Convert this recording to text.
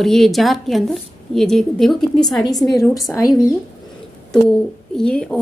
और ये जार के अंदर ये देखो कितनी सारी इसमें रूट्स आई हुई है। तो ये।